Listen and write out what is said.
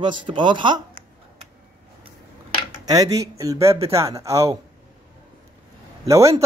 بس تبقى واضحة. ادي الباب بتاعنا اهو. لو انت.